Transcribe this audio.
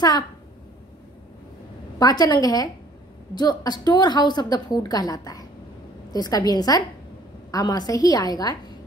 सा पाचन अंग है जो store house of the food कहलाता है? तो इसका भी आंसर आमाशय ही आएगा।